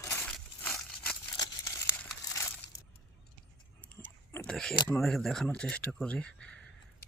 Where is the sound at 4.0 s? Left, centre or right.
Centre.